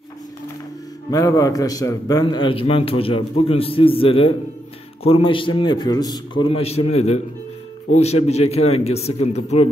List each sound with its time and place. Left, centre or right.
1.1 s a man's voice: centre